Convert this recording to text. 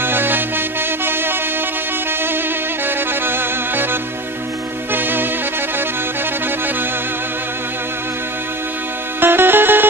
(no speech)